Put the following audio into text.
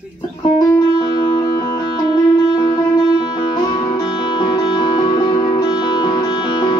(no speech)